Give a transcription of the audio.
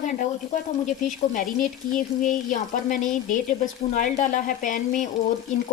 घंटा हो चुका था मुझे फ़िश को मैरिनेट किए हुए। यहाँ पर मैंने 1.5 table spoon oil डाला है पैन में और इनको।